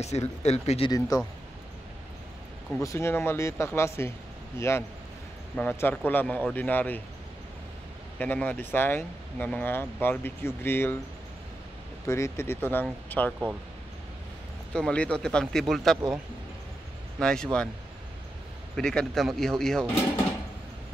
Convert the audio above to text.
LPG din to. Kung gusto niyo ng maliit na klase, yan. Mga charcoal, mga ordinary. Yan ang mga design ng mga barbecue grill. Operated ito ng charcoal. Ito maliit o pang tabletop oh. Nice one. Pwede ka dito mag-ihaw-ihaw.